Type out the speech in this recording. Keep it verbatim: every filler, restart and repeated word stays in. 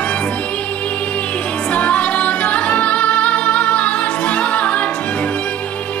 Sì, salata la stagione.